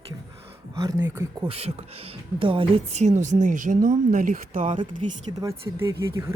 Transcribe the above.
Гарний який кошик. Далі ціну знижено на ліхтарик 229 гривень.